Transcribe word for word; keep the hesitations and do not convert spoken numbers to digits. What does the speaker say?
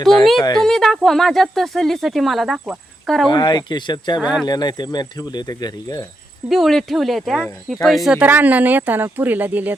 काय? तुम्ही तुम्ही दाखवा, माझ्या तसल्लीसाठी मला दाखवा, करा उलट. काय केशात चाव्या आणल्या नाही ते मी ठेवले ते घरी ग. दिवळीत ठेवले त्या. ही काय? पैसे तर अण्णाने येताना पुरीला दिले.